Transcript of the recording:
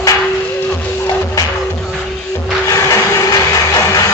(no speech)